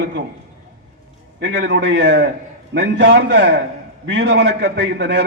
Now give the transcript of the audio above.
எங்களினுடைய நெஞ்சார்ந்த வீரவணக்கத்தை இந்த நேரத்தில்.